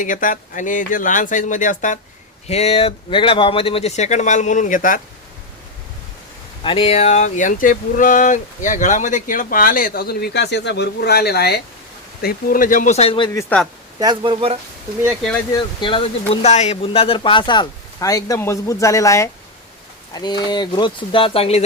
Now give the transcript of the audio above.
घेतात आणि जे लहान साईजमध्ये असतात हे वेगळ्या भावामध्ये, म्हणजे सेकंड माल म्हणून घेतात. आणि यांचे पूर्ण या घळामध्ये केळं पाहिलेत, अजून विकास याचा भरपूर राहिलेला आहे. तर हे पूर्ण जम्बो साईजमध्ये दिसतात. त्याचबरोबर तुम्ही या केळाचा जे बुंदा आहे, बुंदा जर पाहसाल, हा एकदम मजबूत झालेला आहे आणि ग्रोथसुद्धा चांगली.